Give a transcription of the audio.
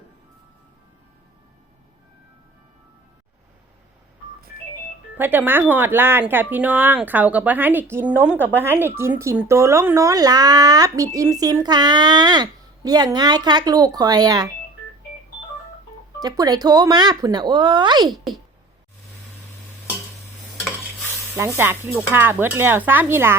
พอจะมาฮอดร้านค่ะพี่น้อง ข้าวก็บ่ทันได้กิน นมก็บ่ทันได้กิน ถิ่มโตลงนอนหลับ มิดอิ่มซิมค่ะ เลี้ยงง่ายคักลูกข่อยอะ จักผู้ใดโทรมาพุ้นน่ะ โอ้ย หลังจากที่ลูกค้าเบิดแล้ว ซ้ำอีหล่า